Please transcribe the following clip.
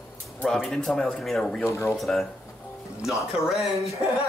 Rob, you didn't tell me I was going to meet a real girl today. Not cringe.